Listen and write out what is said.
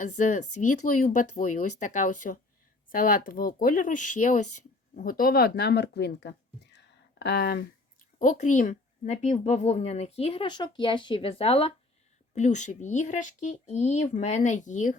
З світлою батвою. Ось така ось салатового кольору, ще ось готова одна морквинка. Окрім напівбавовняних іграшок, я ще в'язала плюшеві іграшки, і в мене їх